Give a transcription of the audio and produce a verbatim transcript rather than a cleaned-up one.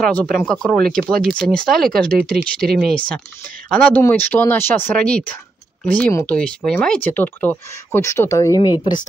Сразу прям как кролики плодиться не стали каждые три-четыре месяца. Она думает, что она сейчас родит в зиму, то есть, понимаете, тот, кто хоть что-то имеет представление.